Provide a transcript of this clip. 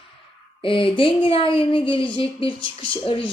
Dengeler yerine gelecek, bir çıkış arayacak.